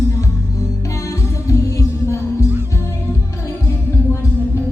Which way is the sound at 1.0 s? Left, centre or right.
Left.